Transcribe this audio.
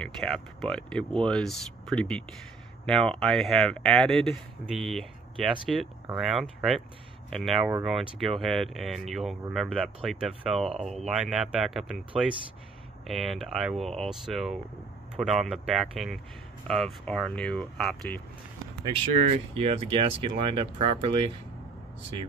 New cap, but it was pretty beat. Now I have added the gasket around, right? And now we're going to go ahead and you'll remember that plate that fell. I'll line that back up in place, and I will also put on the backing of our new Opti. Make sure you have the gasket lined up properly so you